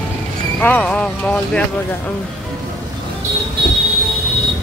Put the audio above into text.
অঁ, মঙলবৰীয়া বজাৰ।